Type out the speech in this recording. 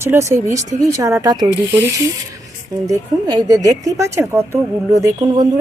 ছিল, সেই বীজ থেকেই চারাটা তৈরি করেছি। দেখুন, এই দেখতেই পাচ্ছেন কতগুলো। দেখুন বন্ধুরা।